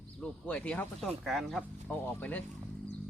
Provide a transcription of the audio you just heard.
ลูกกล้วยที่เขาก็ต้องการครับ เอาออกไปเลย